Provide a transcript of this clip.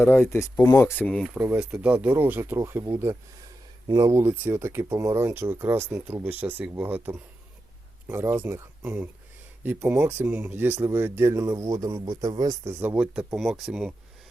Старайтесь по максимуму провести. Да, дороже трохи буде. На вулиці отакі помаранчеві, красні труби, зараз їх багато різних. І по максимуму, якщо ви віддільними вводами будете вести, заводьте по максимуму.